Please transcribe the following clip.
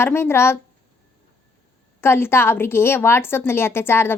ಧರ್ಮೇಂದ್ರ ಕಲಿತಾ ಅವರಿಗೆ ವಾಟ್ಸ್ಆಪ್ನಲ್ಲಿ ಅತ್ಯಾಚಾರದ.